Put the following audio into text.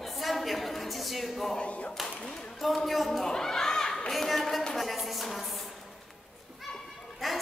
385東京都上田拓馬知らせします。男